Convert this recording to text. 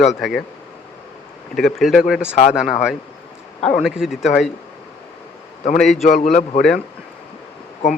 জল থাকে, এটাকে ফিল্টার করে একটা স্বাদ আনা হয়, আর অনেক কিছু দিতে হয়। তো আমরা এই জলগুলো ভরে।